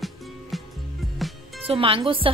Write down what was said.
So mangoes.